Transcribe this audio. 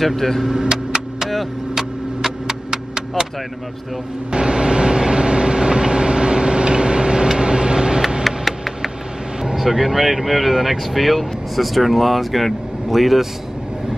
Have to, yeah, I'll tighten them up still. So getting ready to move to the next field. Sister-in-law is going to lead us.